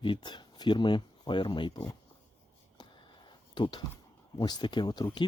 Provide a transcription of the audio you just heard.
Від фірми Fire Maple. Тут ось таке от руків'я.